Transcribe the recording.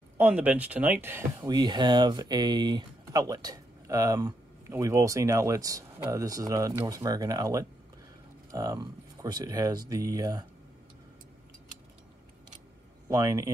On the bench tonight, we have a outlet. We've all seen outlets. This is a North American outlet. Of course, it has the line.